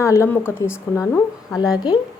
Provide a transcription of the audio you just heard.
అల్లం ముక్క తీసుకున్నాను. అలాగే.